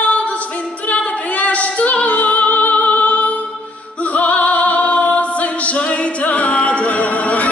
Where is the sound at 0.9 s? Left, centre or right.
Left.